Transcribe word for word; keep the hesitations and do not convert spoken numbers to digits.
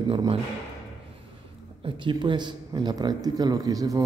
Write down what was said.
Normal. Aquí pues en la práctica lo que hice fue